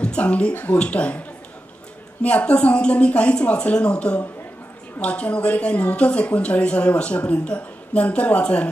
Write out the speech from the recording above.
चांगली गोष्ट आहे. मी आत्ता सांगितलं, मी काहीच वाचलं नव्हतं, वाचन वगैरे काही नव्हतंच 39व्या वर्षापर्यंत, नंतर वाचायला.